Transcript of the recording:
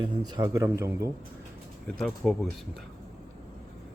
한 4g 정도 에다 부어 보겠습니다.